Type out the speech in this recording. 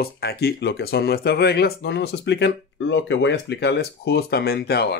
Aquí lo que son nuestras reglas, donde nos explican lo que voy a explicarles justamente ahora.